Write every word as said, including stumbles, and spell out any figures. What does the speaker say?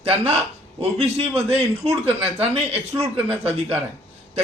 त्यांना ओबीसीमध्ये इन्क्लूड करण्याचा आणि एक्सक्लूड करण्याचा अधिकार आहे.